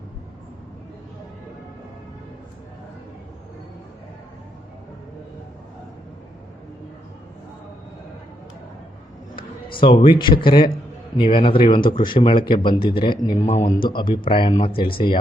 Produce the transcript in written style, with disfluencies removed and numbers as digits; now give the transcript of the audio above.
So ವೀಕ್ಷಕರೇ, ನೀವೇನಾದರೂ ಈ ಒಂದು ಕೃಷಿ ಮೇಳಕ್ಕೆ ಬಂದಿದ್ದರೆ ನಿಮ್ಮ ಒಂದು ಅಭಿಪ್ರಾಯವನ್ನು ತಿಳಿಸಿ.